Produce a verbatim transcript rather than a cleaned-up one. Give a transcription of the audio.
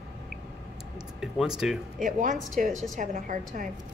It wants to. It wants to, it's just having a hard time.